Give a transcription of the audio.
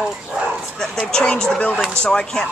They've changed the building, so I can't.